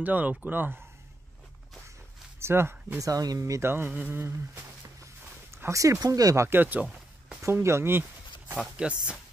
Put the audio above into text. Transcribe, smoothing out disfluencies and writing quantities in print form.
현장은 없구나. 자, 이상입니다. 확실히 풍경이 바뀌었죠. 풍경이 바뀌었어.